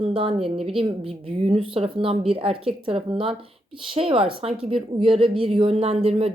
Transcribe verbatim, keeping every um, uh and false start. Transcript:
Yani ne bileyim bir büyüğünüz tarafından, bir erkek tarafından bir şey var. Sanki bir uyarı, bir yönlendirme.